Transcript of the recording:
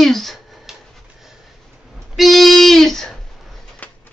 Bees!